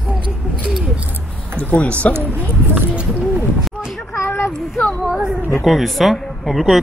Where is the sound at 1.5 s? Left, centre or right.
Left.